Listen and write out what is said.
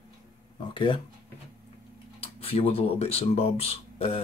Okay, a few other little bits and bobs.